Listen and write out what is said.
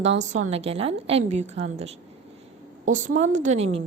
Sonra gelen en büyük handır. Osmanlı döneminde.